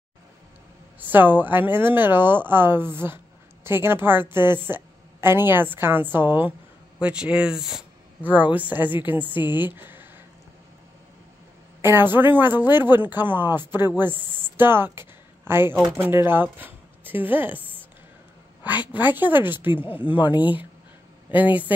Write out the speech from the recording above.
So I'm in the middle of taking apart this NES console, which is gross, as you can see. And I was wondering why the lid wouldn't come off, but it was stuck. I opened it up to this. Why can't there just be money in these things?